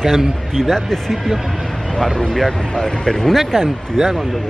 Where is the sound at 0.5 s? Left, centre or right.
Centre.